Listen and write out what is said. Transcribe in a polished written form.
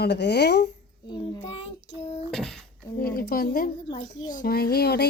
Thank you. இப்போ வந்து மகியோட.